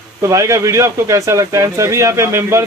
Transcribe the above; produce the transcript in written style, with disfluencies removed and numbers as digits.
तो भाई का वीडियो आपको कैसा लगता है? सभी यहाँ पे मेंबर।